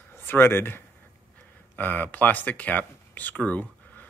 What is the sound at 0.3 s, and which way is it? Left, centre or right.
Speech, left.